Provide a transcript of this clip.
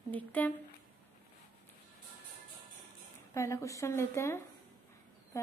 देखते हैं, पहला क्वेश्चन लेते हैं।